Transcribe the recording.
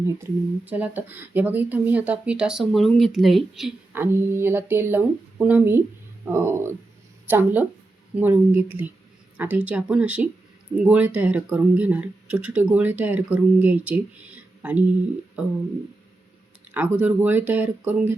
मैत्रिणी, चला तर हे बघा, इथं मी आता पीठ असं मळून घेतलं आहे आणि याला तेल लावून पुन्हा मी चांगलं मळून घेतले. आता याचे आपण असे गोळे तयार करून घेणार, छोटे छोटे गोळे तयार करून घ्यायचे आणि अगोदर गोळे तयार करून.